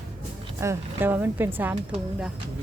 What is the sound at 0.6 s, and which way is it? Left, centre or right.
A woman's voice, centre.